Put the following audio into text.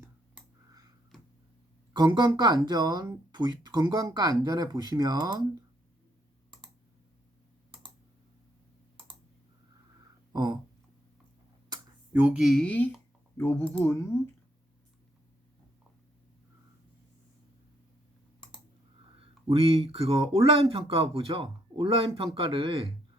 건강과 안전에 보시면 여기 요 부분 우리 그거 온라인 평가 보죠. 온라인 평가를.